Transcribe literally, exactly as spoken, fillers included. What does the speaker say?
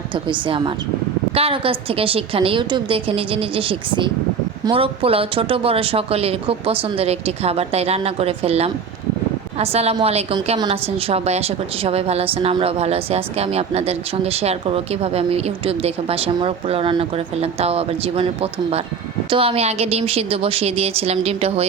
সার্থক হয়েছে আমার। কারো কাছ থেকে শিক্ষা নেই, ইউটিউব দেখে নিজে নিজে শিখছি। মোরগ পোলাও ছোট বড় সকলের খুব পছন্দের একটি খাবার, তাই রান্না করে ফেললাম। আসসালামু আলাইকুম, কেমন আছেন সবাই? আশা করছি সবাই ভালো আছেন, আমরাও ভালো আছি। আজকে আমি আপনাদের সঙ্গে শেয়ার করব কিভাবে আমি ইউটিউব দেখে বাসায় মোরগ পোলাও রান্না করে ফেললাম, তাও আবার জীবনের প্রথমবার। তো আমি আগে ডিম সিদ্ধ বসিয়ে দিয়েছিলাম, ডিমটা হয়ে